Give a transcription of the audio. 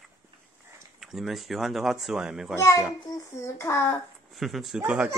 你们喜欢的话，吃完也没关系啊。 10颗。 10颗太多。